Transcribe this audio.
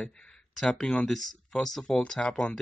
Tapping on this, first of all tap on